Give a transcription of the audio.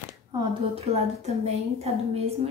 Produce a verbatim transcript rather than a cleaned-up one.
Ó, do outro lado também tá do mesmo